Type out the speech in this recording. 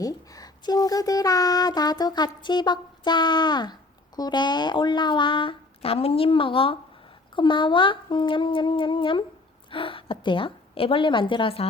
친구들아, 나도 같이 먹자. 그래, 올라와. 나뭇잎 먹어. 고마워. 냠냠냠냠. 어때요? 애벌레 만들어서.